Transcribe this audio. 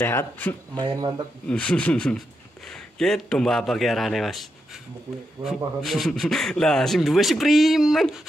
Sehat? Lumayan mantap. Ki domba apa ki arane, Mas? Kurang paham dong. Lah sing duwe si primen.